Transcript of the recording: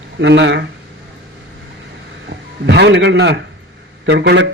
ನನ್ನ ಭಾವನೆಗಳನ್ನ ತಡ್ಕೊಳ್ಳೋಕೆ.